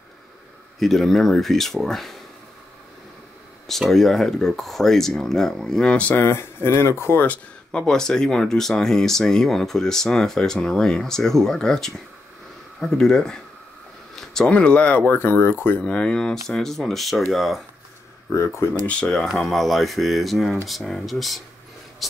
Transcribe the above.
He did a memory piece for her. So yeah, I had to go crazy on that one. You know what I'm saying? And then of course, my boy said he want to do something he ain't seen. He want to put his son face on the ring. I said, who? I got you. I could do that. So I'm in the lab working real quick, man. You know what I'm saying? Just want to show y'all real quick. Let me show y'all how my life is. You know what I'm saying? Just